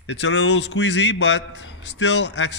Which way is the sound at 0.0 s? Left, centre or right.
Left.